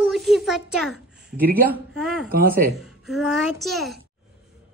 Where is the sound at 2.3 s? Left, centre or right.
Right.